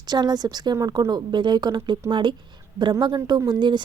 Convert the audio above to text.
Channel subscribe ಮಾಡಿಕೊಂಡು bell ಐಕಾನ click ಮಾಡಿ. ಬ್ರಹ್ಮಗಂಟು ಮುಂದಿನ.